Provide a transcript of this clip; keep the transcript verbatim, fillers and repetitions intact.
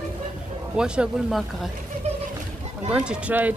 Washable marker. I'm going to try it.